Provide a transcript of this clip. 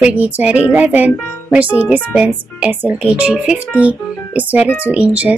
For the 2011 Mercedes-Benz SLK 350 is 22 inches.